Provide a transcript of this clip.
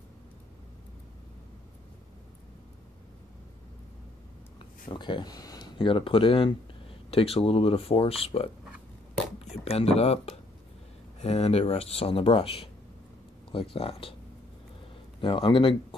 Okay, you got to put in, takes a little bit of force, but you bend it up and it rests on the brush like that. Now I'm going to